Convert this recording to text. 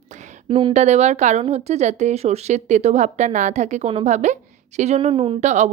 নুনটা দেওয়ার কারণ হচ্ছে যাতে সর্ষের তেতো ভাবটা না থাকে কোনোভাবে, সেই জন্য নুনটা।